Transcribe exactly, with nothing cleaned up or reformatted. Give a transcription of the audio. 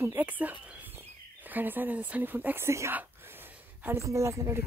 Punkt exe. Kann das sein, dass es Sonic Punkt exe? Ja. Alles hinterlassen.